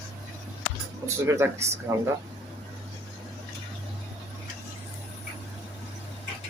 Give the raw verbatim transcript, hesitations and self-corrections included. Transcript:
otuz bir dakikası kaldı.